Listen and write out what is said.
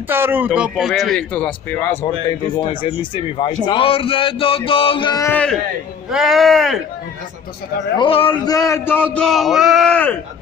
Tomu poviem, nech to zaspieva, z hornej do dolnej, zjedli ste mi vajca. Z hornej do dolnej! Hej! Z hornej do dolnej!